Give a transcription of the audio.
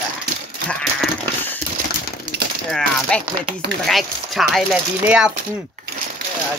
Ja, weg mit diesen Drecksteile, die nerven. Ja,